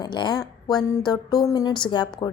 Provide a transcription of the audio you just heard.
ಮೇಲೆ ಒಂದು 2 minutes gap ಕೊಡಿ.